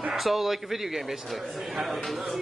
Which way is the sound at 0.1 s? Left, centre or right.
Centre.